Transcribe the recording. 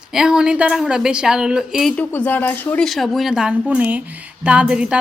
এখনই তাড়াহুড়া বেশি। আর হলো এইটুকু যারা সরিষা বুইনা ধান বুনে তাদেরই।